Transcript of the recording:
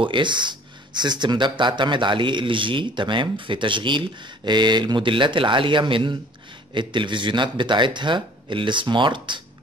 OS. ال system ده بتعتمد عليه LG، تمام، في تشغيل الموديلات العالية من التلفزيونات بتاعتها ال smart.